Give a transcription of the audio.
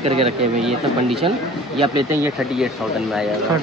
करके रखे हुए हैं ये सब कंडीशन। ये आप लेते हैं, ये 38,000 में आ जाएगा।